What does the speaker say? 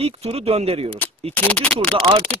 İlk turu döndürüyoruz. İkinci turda artık